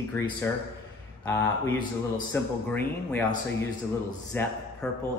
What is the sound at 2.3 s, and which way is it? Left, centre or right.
Speech, centre.